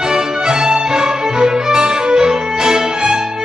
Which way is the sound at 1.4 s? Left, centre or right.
Right.